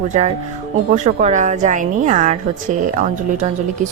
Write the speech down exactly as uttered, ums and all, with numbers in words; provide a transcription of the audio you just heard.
পূজার উপোসও করা যায়নি, আর হচ্ছে অঞ্জলি টঞ্জলি কিছু।